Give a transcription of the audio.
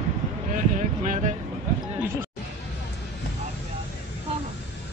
एक मेरे।